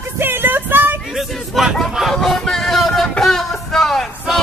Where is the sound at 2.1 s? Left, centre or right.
Centre.